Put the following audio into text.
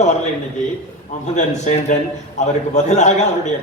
வரல இன்னைக்கு அமுதன் சேந்தன், அவருக்கு பதிலாக அவருடைய.